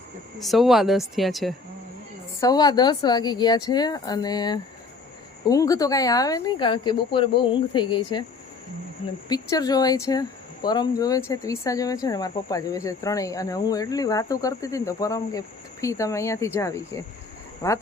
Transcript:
10:15 થયા છે, 10:15 વાગી ગયા છે અને ઊંઘ તો કાંઈ આવે નહીં, કારણ કે બપોરે બહુ ઊંઘ થઈ ગઈ છે. અને પિક્ચર જોવાય છે, પરમ જોવે છે, ત્વિષા જોવે છે અને મારા પપ્પા જોવે છે, ત્રણેય. અને હું એટલી વાતો કરતી હતી ને તો પરમ કે ફી તમે અહીંયાથી જાવી કે વાત.